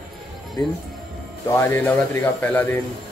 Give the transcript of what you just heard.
दिन। तो आज है नवरात्रि का पहला दिन।